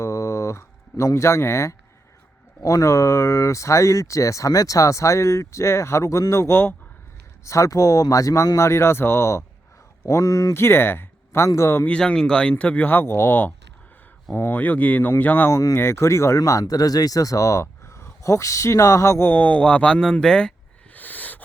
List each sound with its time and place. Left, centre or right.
0.0 s a sound: left
2.6 s speech: left
7.4 s speech: left
11.9 s speech: centre
15.5 s speech: left
19.3 s speech: centre
20.9 s a sound: left